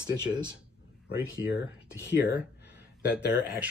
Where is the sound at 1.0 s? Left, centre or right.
Left.